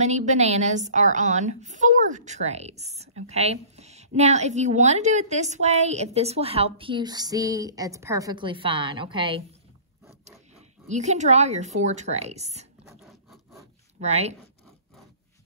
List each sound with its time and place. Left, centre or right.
0.0 s a woman's voice: right
12.8 s zipper: centre
13.9 s speech: right